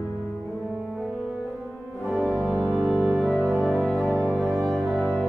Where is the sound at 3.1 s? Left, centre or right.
Centre.